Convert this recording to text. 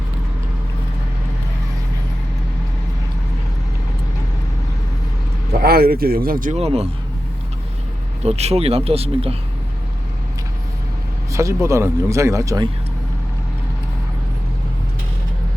다 이렇게 영상 찍어놓으면 또 추억이 남지 않습니까? 사진보다는 영상이 낫죠.